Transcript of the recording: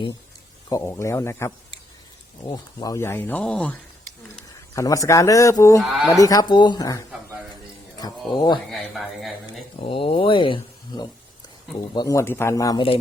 ก็ออกแล้วนะครับ โอ้วาวใหญ่เนาะ ขนมัสการเด้อปูสวัสดีครับปูอ่ะ ทำบารมี ครับโอ้ ยังไงมายังไงวันนี้ โอ้ยหลวงปู่ว่างวดที่ผ่านมาไม่ได้